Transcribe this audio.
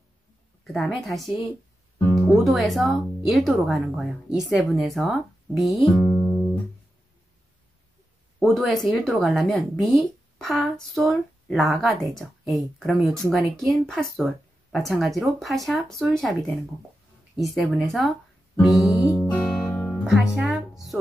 그 다음에 다시 5도에서 1도로 가는 거예요. E7에서 미, 5도에서 1도로 가려면 미, 파, 솔, 라가 되죠. A. 그러면 이 중간에 낀 파, 솔. 마찬가지로 파샵, 솔샵이 되는 거고. E7에서 미, 파샵, 솔.